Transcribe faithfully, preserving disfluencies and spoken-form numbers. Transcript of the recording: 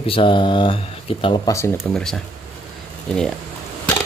Bisa kita lepas ini pemirsa. Ini ya.